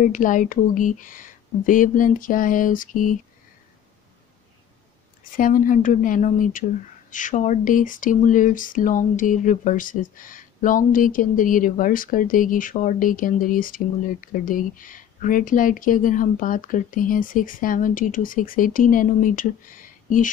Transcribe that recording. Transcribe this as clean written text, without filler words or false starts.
Light होगी, wavelength क्या है उसकी? 700 nanometer। Short day stimulates, long day reverses। Long day के अंदर ये रिवर्स कर देगी, शॉर्ट डे के अंदर ये स्टिमुलेट कर देगी। रेड लाइट की अगर हम बात करते हैं 670 टू 680 नैनोमीटर, ये।